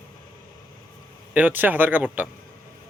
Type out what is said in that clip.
এ হচ্ছে হাতার কাপড়টা।